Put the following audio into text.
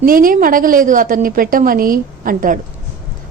నేనేం అడగలేదు అతన్ని పెట్టమని అంటాడు.